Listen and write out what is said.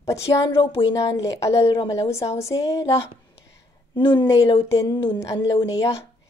Pathian ropui nan leh a lalram a lo zau zel a, nun nei lo ten nun an lo nei a.